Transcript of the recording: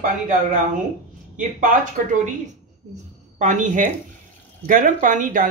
पानी डाल रहा हूँ। ये 5 कटोरी पानी है। गर्म पानी डाल।